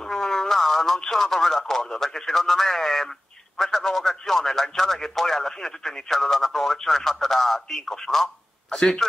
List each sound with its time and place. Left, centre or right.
0.1 s speech: centre